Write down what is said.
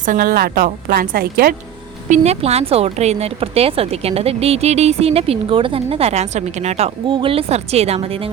ദിവസങ്ങളിലാട്ടോ plants അയക്കുക. പിന്നെ plants order ചെയ്യുന്നവർ പ്രത്യേകം ശ്രദ്ധിക്കേണ്ടത് DTDCന്റെ പിൻകോഡ് തന്നെ തരാൻ ശ്രമിക്കണം കേട്ടോ. ഗൂഗിളിൽ സെർച്ച് ചെയ്താൽ മതി.